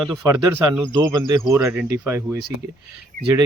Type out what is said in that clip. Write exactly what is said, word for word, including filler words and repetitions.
توں فردر سانوں دو بندے ہور آئیڈینٹیفائی ہوئے سیگے جیہڑے۔